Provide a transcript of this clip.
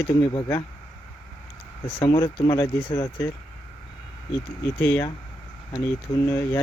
तुम्ही बघा, समोरच तुम्हाला दिसत असेल. इथे या आणि इथून या.